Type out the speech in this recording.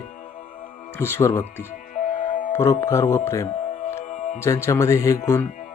ईश्वरभक्ती, परोपकार व प्रेम. ज्यांच्यामध्ये हे गुण.